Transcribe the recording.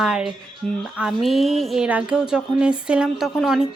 আর আমি এর আগেও যখন এসেছিলাম তখন অনেক।